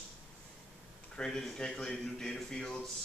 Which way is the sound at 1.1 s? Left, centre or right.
Centre.